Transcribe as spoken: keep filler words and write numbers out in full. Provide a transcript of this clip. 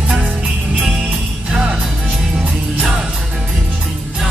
تسکینی.